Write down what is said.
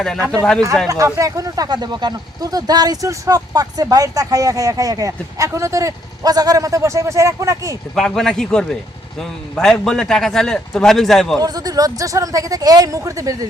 দেয় না, তোর ভাবি যাই বল। আমরা এখনো টাকা দেবো কেন? তোর তো দাড়ি চুল সব পাকছে বাইরে তা খাইয়া খাইয়া খাইয়া খাইয়া, এখনো তোর অজাগরের মতো বসাই বসাই রাখবো নাকি? তো পাকবে না কি করবে? তুমি ভাইক বললে টাকা চাইলে তোর ভাবিক যাই বল। তোর যদি লজ্জা শরম থাকে থাকে এই মুখের বেরিয়ে।